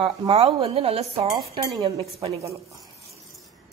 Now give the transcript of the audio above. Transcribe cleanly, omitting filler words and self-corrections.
மாவு வந்து நல்லா சாஃப்டாக நீங்கள் மிக்ஸ் பண்ணிக்கணும்.